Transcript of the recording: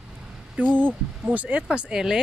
Du musst etwas erleben.